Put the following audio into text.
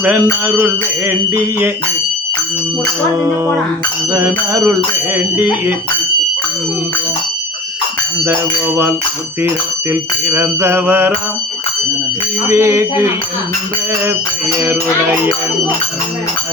உந்தன் அருள் வேண்டிய நிற்கின்றோம், உந்தன் அருள் வேண்டிய நிற்கின்றோம். நந்தகோபால் உத்திரத்தில் பிறந்தவராம் விவேகு என்ற பெயருடைய.